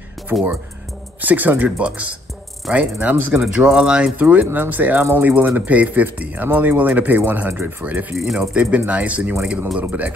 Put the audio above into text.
For $600, right? And I'm just gonna draw a line through it, and I'm gonna say I'm only willing to pay 50. I'm only willing to pay 100 for it. If you know, if they've been nice and you want to give them a little bit extra.